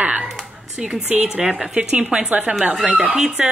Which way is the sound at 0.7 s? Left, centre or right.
Right.